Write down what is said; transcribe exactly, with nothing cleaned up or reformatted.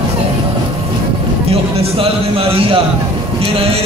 Dios te salve María, llena eres.